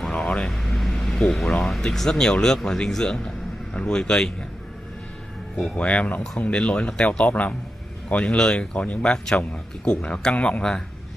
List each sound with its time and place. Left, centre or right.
0.0 s vehicle: centre
0.5 s vehicle: centre
2.0 s speech: centre
5.6 s speech: centre
9.0 s speech: centre